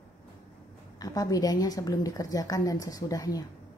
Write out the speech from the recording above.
Apa bedanya sebelum dikerjakan dan sesudahnya?